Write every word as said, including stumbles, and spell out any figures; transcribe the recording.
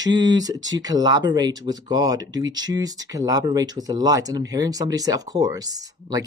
Choose to collaborate with God? Do we choose to collaborate with the light? And I'm hearing somebody say, of course. Like,